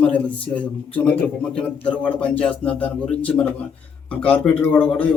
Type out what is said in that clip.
మరి ముఖ్యమంత్రి, ఉప ముఖ్యమంత్రి ఇద్దరు కూడా పనిచేస్తున్నారు. దాని గురించి మరి మన కార్పొరేటర్ కూడా.